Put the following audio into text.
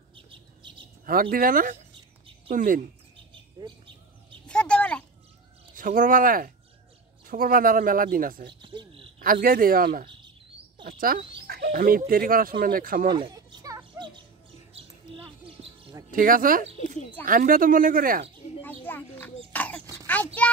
আমাকে দিবে না? কোন দিন? শুক্রবারে। শুক্রবার আরো মেলা দিন আছে, আজকে দিও না। আচ্ছা, আমি ইফতারি করার সময় খামো না, ঠিক আছে? আনবে তো মনে করে। আচ্ছা।